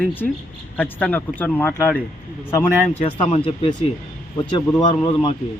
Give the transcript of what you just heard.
నుంచి ఖచ్చితంగా కూర్చొని మాట్లాడి సమన్యాయం చేస్తామని చెప్పేసి వచ్చే బుధవారం రోజు మాకు.